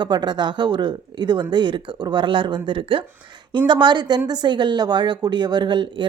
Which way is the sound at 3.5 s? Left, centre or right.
Right.